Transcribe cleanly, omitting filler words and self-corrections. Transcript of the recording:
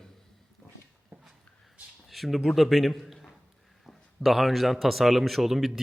Şimdi burada benim daha önceden tasarlamış olduğum bir